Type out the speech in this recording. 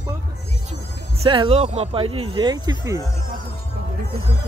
Cê é louco, uma par de gente, filho.